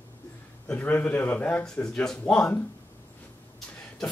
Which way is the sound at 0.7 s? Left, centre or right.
Left.